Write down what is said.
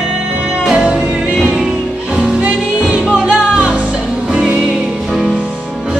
Vivir, vení, volá, sentir.